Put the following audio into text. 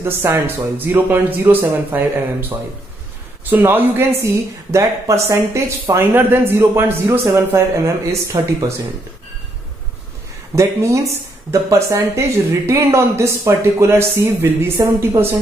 The sand soil, 0.075 mm soil. So now you can see that percentage finer than 0.075 mm is 30%. That means the percentage retained on this particular sieve will be 70%.